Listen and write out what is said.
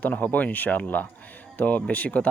হব ইনশাআল্লাহ। তো বেশি কথা।